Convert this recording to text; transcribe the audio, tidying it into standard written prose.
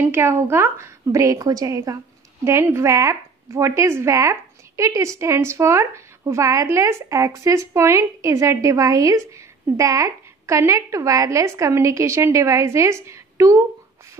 क्या होगा, break हो जाएगा। Then WAP, what is WAP? It stands for wireless access point is a device that connect wireless communication devices to